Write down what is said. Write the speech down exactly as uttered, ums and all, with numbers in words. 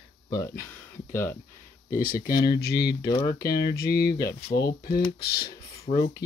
But we got Basic Energy, Dark Energy, we got Vulpix, Froakie.